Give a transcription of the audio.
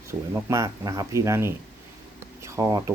สวยมากๆนะครับ พี่นะนี่ ช่อต